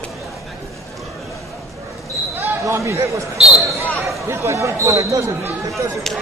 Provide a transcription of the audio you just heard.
No, I mean, It was close. But it doesn't.